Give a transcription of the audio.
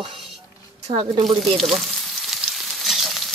শাক বুড়ি দিয়ে দেবো।